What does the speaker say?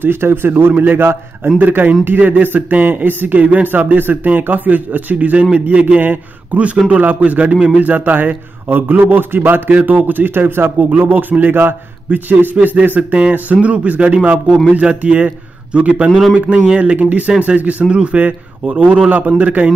इस टाइप से डोर मिलेगा। अंदर का इंटीरियर देख सकते हैं, एसी के इवेंट्स आप देख सकते हैं, काफी अच्छी डिजाइन में दिए गए हैं। क्रूज कंट्रोल आपको इस गाड़ी में मिल जाता है। और ग्लो बॉक्स की बात करें तो कुछ इस टाइप से आपको ग्लो बॉक्स मिलेगा। पीछे स्पेस देख सकते हैं। सनरूफ इस गाड़ी में आपको मिल जाती है, जो कि पैनोरामिक नहीं है लेकिन डिसेंट साइज की सनरूफ है। और ओवरऑल आप अंदर का